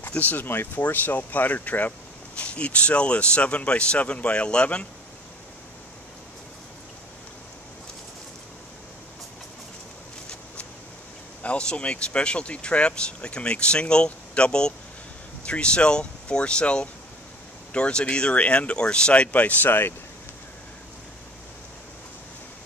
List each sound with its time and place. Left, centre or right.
0.1 s speech: left
0.5 s speech: left
11.4 s speech: left